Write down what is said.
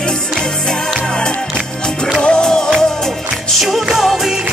Про чудовий.